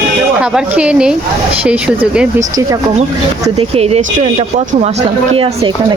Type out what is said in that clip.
খাবার খেয়ে নেই, সেই সুযোগে বৃষ্টিটা কমুক। তো দেখি এই রেস্টুরেন্টটা প্রথম আসলাম, কি আছে এখানে।